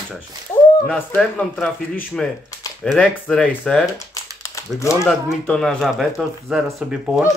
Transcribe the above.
Czasie. Następną trafiliśmy Rex Racer. Wygląda mi to na żabę, to zaraz sobie połączę.